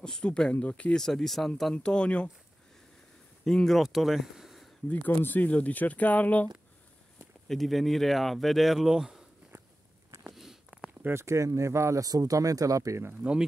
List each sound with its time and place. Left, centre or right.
0.0 s speech: centre
0.9 s speech: centre
3.4 s speech: centre
3.8 s speech: centre
5.0 s speech: left
7.4 s speech: centre
10.3 s a sound: centre
11.1 s speech: right